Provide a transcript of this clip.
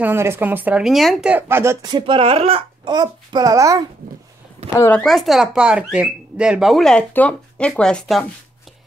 Se no non riesco a mostrarvi niente. Vado a separarla. Oppala là. Allora, questa è la parte del bauletto e questa.